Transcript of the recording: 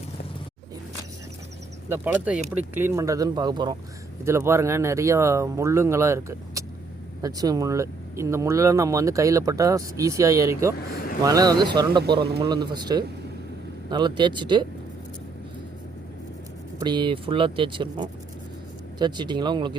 இந்த பழத்தை எப்படி க்ளீன் பண்ணுறதுன்னு பார்க்க போகிறோம். இதில் பாருங்கள், நிறையா முள்ளுங்களாக இருக்குது. லட்சுமி முள். இந்த முள்ளெல்லாம் நம்ம வந்து கையில் பட்டால் ஈஸியாக ஏறிக்கும். மழை வந்து சுரண்ட போகிறோம். அந்த முள் வந்து ஃபஸ்ட்டு நல்லா தேய்ச்சிட்டு இப்படி ஃபுல்லாக தேய்ச்சிடணும். தேய்ச்சிட்டிங்களா உங்களுக்கு.